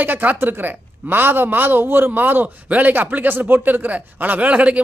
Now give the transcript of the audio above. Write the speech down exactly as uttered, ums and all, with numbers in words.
காத்திருக்கிற, மாதம் மாதம் ஒவ்வொரு மாதம் வேலைக்கு அப்ளிகேஷன் போட்டு இருக்கிற, ஆனா வேலை கிடைக்க.